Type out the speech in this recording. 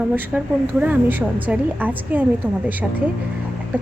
নমস্কার বন্ধুরা, আমি সঞ্চারী। আজকে আমি তোমাদের সাথে একটা